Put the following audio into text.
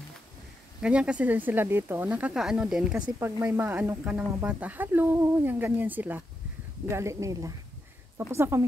Ganyan kasi sila dito. Nakakaano din kasi pag may maano ka ng mga bata, hello, yung ganyan sila. Galit nila. Tapos na kami.